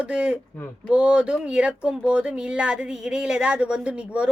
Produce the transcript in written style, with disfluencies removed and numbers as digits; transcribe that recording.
போதும் இறக்கும் போதும் இல்லாதது இடையில தான் அது வந்து வரும்.